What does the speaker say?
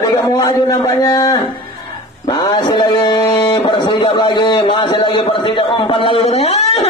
Tiga melaju nampaknya. Masih lagi Persijap lagi, masih lagi Persijap, umpan lagi.